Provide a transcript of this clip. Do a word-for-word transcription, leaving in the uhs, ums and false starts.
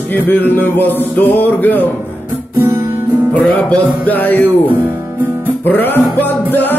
Гибельным восторгом пропадаю, пропадаю.